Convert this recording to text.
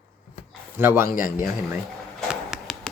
ระวังอย่างเดียวเห็นไหม